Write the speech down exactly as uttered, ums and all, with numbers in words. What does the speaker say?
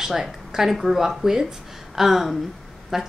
Like kind of grew up with, um, like.